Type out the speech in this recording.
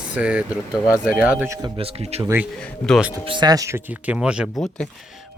Бездротова зарядочка, безключовий доступ. Все, що тільки може бути.